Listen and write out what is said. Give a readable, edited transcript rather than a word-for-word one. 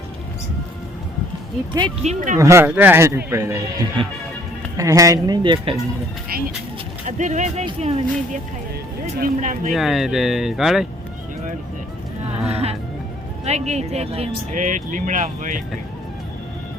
એ ઠેઠ લીમડા. હા, જાય પડે, નહીં દેખાય. અધર વહી જાય છે, હવે નહીં દેખાય લીમડા. જાય રે ભાડે. હા. વાગી છે લીમડા. લીમડા વહી ગઈ.